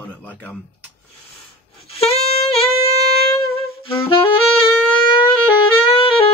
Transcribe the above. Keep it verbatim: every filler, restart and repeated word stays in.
On it, like um.